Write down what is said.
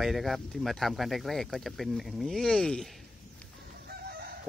นะครับ ที่มาทำกันแรกๆก็จะเป็นอย่างนี้